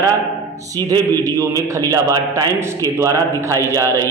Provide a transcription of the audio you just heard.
सीधे वीडियो में खलीलाबाद टाइम्स के द्वारा दिखाई जा रही।